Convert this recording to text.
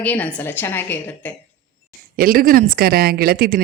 ಏನು ಅನ್ಸಲ್ಲ, ಚೆನ್ನಾಗೇ ಇರುತ್ತೆ. ಎಲ್ರಿಗೂ ನಮಸ್ಕಾರ. ಗೆಳತಿ ದಿನ.